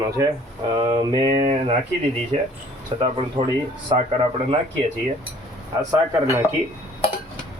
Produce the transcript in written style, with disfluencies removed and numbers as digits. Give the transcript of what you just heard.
છે. મેં નાખી દીધી છે, છતાં પણ થોડી સાકર આપણે નાખીએ છીએ. આ સાકર નાખી.